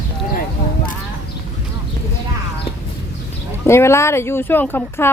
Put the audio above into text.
ในเวลาเดี๋ยวอยู่ช่วงค่ำๆ